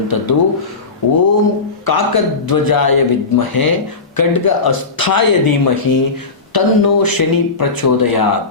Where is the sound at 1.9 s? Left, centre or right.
Left.